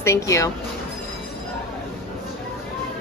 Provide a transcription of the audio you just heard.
Thank you.